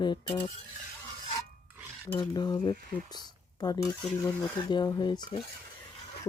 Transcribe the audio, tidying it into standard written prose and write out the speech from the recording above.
এটা রান্না হবে। ফুডস পানির পরিমাণ মতো দেওয়া হয়েছে।